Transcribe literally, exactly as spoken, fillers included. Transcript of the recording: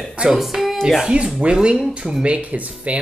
So Are you serious? Yeah. If he's willing to make his family.